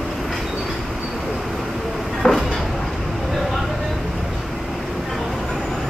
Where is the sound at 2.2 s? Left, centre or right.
Left.